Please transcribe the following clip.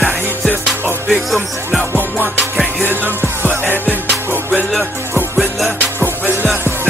Now he just a victim. 911 can't heal him for acting gorilla, gorilla, gorilla.